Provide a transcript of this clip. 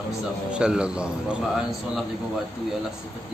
Bersabda, Sallallahu alaihi. Perumpamaan solat lima waktu ialah seperti